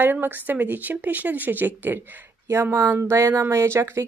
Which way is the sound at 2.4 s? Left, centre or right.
Right.